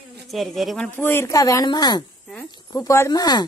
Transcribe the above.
சரி சரி, உனக்கு பூ இருக்கா? வேணுமா? பூ போதுமா?